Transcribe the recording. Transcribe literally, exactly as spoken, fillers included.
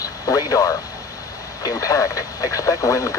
Radar. Impact, expect wind.